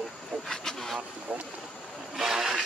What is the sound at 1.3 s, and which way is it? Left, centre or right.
Speech, right.